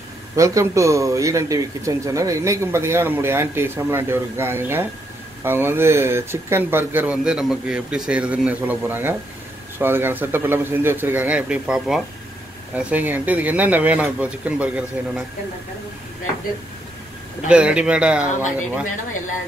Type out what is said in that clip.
Welcome to Eden TV kitchen channel. இன்றைக்கும் பார்த்தீங்கன்னா நம்முடைய ஆன்ட்டி சமலா ஆண்டி அவர்கள் இருக்காங்க. அவங்க வந்து சிக்கன் பர்கர் வந்து நமக்கு எப்படி செய்கிறதுன்னு சொல்ல போகிறாங்க. ஸோ அதுக்கான செட்டப் எல்லாமே செஞ்சு வச்சுருக்காங்க. எப்படி பார்ப்போம். செய்யுங்க ஆண்டி. இதுக்கு என்னென்ன வேணும் இப்போ சிக்கன் பர்கர் செய்யணும்னா? ரெடிமேடாக வாங்கணுமா? எல்லா.